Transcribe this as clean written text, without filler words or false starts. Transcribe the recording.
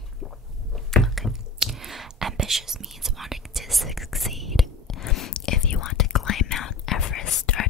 Okay. Ambitious means wanting to succeed. If you want to climb Mount Everest, start.